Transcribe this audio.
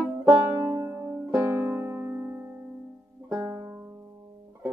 (no speech)